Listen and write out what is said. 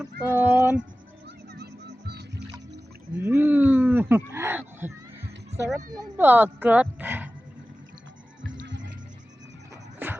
Sarap ng bagat.